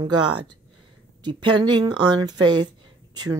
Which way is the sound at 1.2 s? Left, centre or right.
Centre.